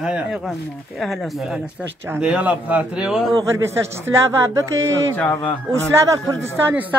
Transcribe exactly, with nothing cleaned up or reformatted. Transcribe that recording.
اي غناك أهلا وسهلا سرچاوا. يلا بخاطري وغربي سرچ سلافا بكي وسلافا كردستان.